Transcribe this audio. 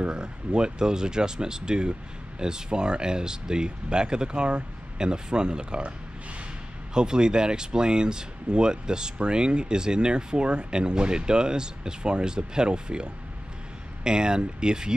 What those adjustments do as far as the back of the car and the front of the car. Hopefully that explains what the spring is in there for and what it does as far as the pedal feel. And if you